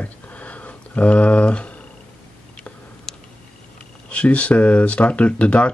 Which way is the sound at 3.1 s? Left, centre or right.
Centre.